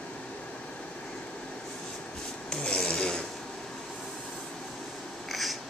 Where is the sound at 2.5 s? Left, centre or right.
Centre.